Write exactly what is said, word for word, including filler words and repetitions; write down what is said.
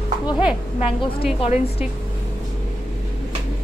वो है mango stick, orange stick.